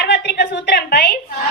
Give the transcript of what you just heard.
సార్వత్రిక సూత్రంపై.